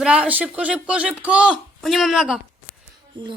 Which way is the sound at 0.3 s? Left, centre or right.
Right.